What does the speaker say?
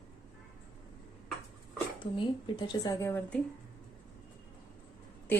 तुम्ही पिठाच्या जागेवरती तेल.